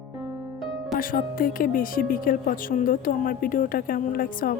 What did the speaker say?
আমার সব থেকে বেশি বিকেল পছন্দ। তো আমার ভিডিওটা কেমন লাগছে?